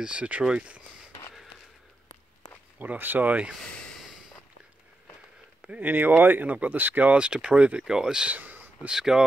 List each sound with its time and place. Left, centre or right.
0.0 s speech: centre
2.8 s speech: right
5.6 s speech: right
8.4 s a sound: right
8.8 s speech: centre